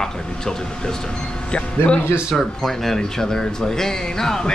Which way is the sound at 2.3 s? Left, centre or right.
Centre.